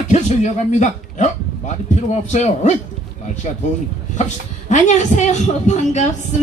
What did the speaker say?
계속 이어갑니다. 말이 필요가 없어요. 날씨가 더우니 갑시다. 안녕하세요. 반갑습니다.